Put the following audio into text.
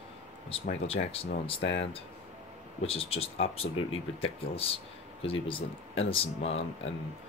It's Michael Jackson on stand, which is just absolutely ridiculous because he was an innocent man and